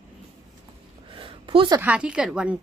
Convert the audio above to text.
ผู้ศรัทธาที่เกิดวัน